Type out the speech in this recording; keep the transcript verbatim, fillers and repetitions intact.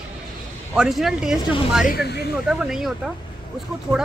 Original taste जो हमारे country में होता है वो नहीं होता, उसको थोड़ा।